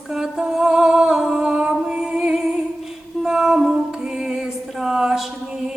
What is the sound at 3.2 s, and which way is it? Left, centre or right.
Music, centre.